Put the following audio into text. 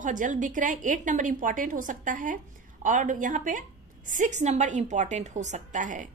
बहुत जल्द दिख रहा है। 8 नंबर इंपॉर्टेंट हो सकता है और यहाँ पे 6 नंबर इंपॉर्टेंट हो सकता है।